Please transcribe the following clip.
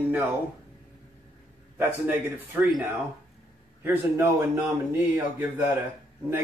No. That's a -3 now. Here's a no in nominee. I'll give that a